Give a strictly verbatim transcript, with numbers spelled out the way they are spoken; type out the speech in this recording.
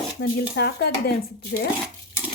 ನನಗಿಲ್ಲಿ ಸಾಕಾಗಿದೆ ಅನಿಸುತ್ತದೆ.